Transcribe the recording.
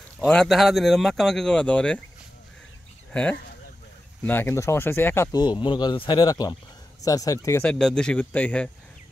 ওর হাতে সারাদিন এরকম মাক্কা মাক্কি করবা দাও রে। হ্যাঁ না, কিন্তু সমস্যা হচ্ছে একা তো, মনে করো সাইডে রাখলাম, চার সাইড থেকে সাইডটা দেশি করতেই। হ্যাঁ।